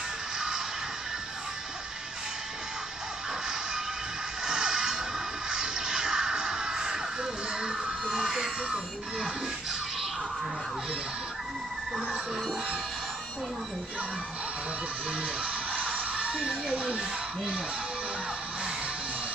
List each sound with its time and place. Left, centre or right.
4.5 s music: centre
7.8 s baby cry: right
8.6 s speech: centre
15.2 s music: right